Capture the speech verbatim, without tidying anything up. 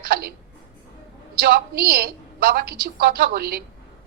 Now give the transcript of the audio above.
দেখালেন। জপ নিয়ে বাবা কিছু কথা বললেন।